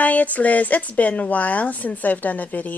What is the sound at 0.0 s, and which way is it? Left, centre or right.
Speech, left.